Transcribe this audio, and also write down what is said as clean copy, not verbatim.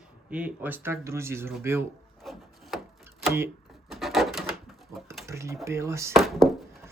І ось так, друзі, зробив. І от, приліпилось.